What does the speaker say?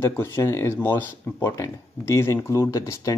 The question is most important. These include the distant.